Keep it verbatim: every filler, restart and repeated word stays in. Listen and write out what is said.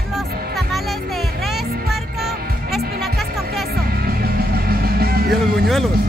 Los tamales de res, puerco, espinacas con queso. Y los buñuelos.